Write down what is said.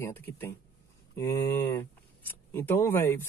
Que tem. Então, velho,